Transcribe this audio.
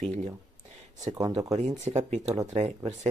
Figlio. Secondo Corinzi capitolo 3, versetto.